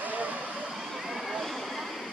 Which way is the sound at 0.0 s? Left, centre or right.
Right.